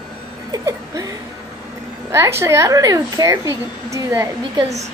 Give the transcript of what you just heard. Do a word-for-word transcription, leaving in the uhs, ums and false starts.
Actually, I don't even care if you do that because.